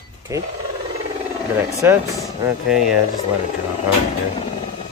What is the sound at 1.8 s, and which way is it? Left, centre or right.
Speech, centre.